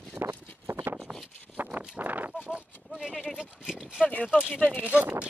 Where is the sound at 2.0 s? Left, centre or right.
Right.